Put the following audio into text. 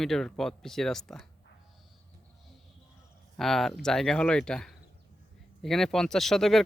মিটারের পথ, পিচের রাস্তা। আর জায়গা হলো এটা। এখানে 50 শতকের।